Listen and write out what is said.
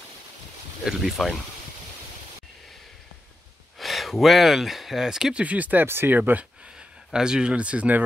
It'll be fine. Well, skipped a few steps here, but as usual, this is never